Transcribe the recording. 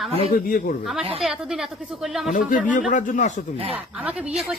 মানে ওকে বিয়ে করবে? আমার সাথে এতদিন এত কিছু করলো, আমার সংসার মানে ওকে বিয়ে ভাঙলো। করার জন্য আসছো তুমি? হ্যাঁ, আমাকে বিয়ে করতে।